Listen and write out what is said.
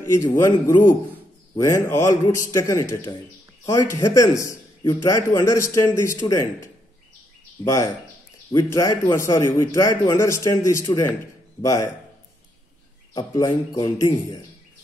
Is one group when all roots taken at a time. How it happens? You try to understand the student by, we try to understand the student by applying counting here.